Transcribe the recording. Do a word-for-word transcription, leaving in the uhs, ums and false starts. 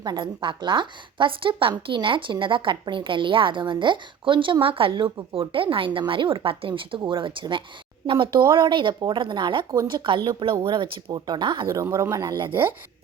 பண்ணுறதுன்னு பார்க்கலாம். ஃபஸ்ட்டு பம்கினை சின்னதாக கட் பண்ணியிருக்கேன் இல்லையா, அதை வந்து கொஞ்சமாக கல்லுப்பு போட்டு நான் இந்த மாதிரி ஒரு பத்து நிமிஷத்துக்கு ஊற வச்சுருவேன். நம்ம தோலோடு இதை போடுறதுனால கொஞ்சம் கல்லுப்பில் ஊற வச்சு போட்டோன்னா அது ரொம்ப ரொம்ப நல்லது.